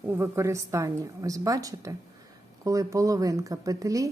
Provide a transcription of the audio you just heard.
У використанні. Ось бачите, коли половинка петлі.